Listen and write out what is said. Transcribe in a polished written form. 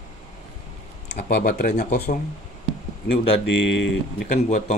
Apa baterainya kosong? Ini udah di, ini kan buat.